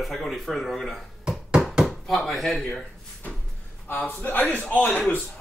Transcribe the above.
If I go any further, I'm gonna pop my head here. All I do is